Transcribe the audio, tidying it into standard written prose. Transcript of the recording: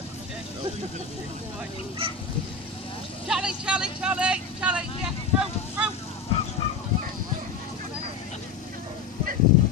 Charlie, Charlie, Charlie, Charlie, yeah, through, through.